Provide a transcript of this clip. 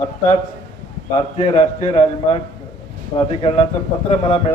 आत्ताच भारतीय राष्ट्रीय राजमार्ग प्राधिकरणाचं पत्र मला मिळालं.